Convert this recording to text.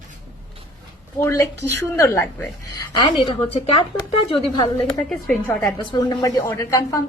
পরলে কি সুন্দর লাগবে। অ্যান্ড এটা হচ্ছে ক্যাটলগটা। যদি ভালো লেগে থাকে, screenshot, address, phone number দিয়ে অর্ডার কনফার্ম।